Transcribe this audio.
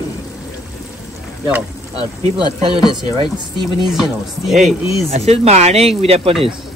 Yo, people I tell you this here, right? Stephen Easy, you know. Stephen Easy. I said morning we up on this.